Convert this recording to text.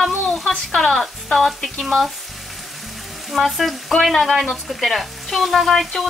もうお箸から伝わってきます。まあ、すっごい長いの作ってる。超長い超。